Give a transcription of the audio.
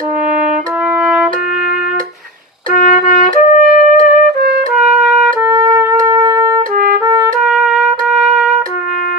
(no speech)